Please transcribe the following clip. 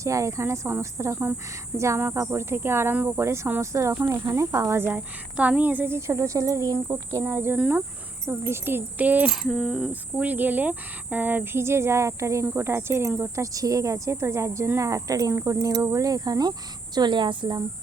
আর এখানে সমস্ত রকম জামা কাপড় থেকে আরম্ভ করে সমস্ত রকম এখানে পাওয়া যায়। তো আমি এসেছি ছোটো ছেলের রেনকোট কেনার জন্য। তো বৃষ্টিতে স্কুল গেলে ভিজে যায়। একটা রেনকোট আছে, রেনকোটটা ছিঁড়ে গেছে, তো যার জন্য আর একটা রেনকোট নেবো বলে এখানে চলে আসলাম।